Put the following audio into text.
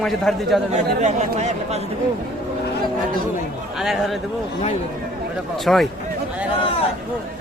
মাসে ধার দিয়ে যা যাবে। 6।